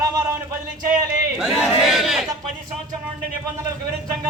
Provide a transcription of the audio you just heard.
రామారావుని బదిలీ చేయాలి. గత 10 సంవత్సరాల నుండి నిబంధనలకు విరుద్ధంగా.